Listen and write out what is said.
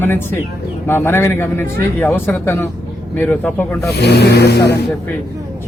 గమనించి, మా మనవిని గమనించి ఈ అవసరతను మీరు తప్పకుండా పూర్తి చేస్తారని చెప్పి.